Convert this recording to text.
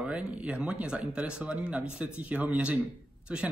Je hmotně zainteresovaný na výsledcích jeho měření, což je.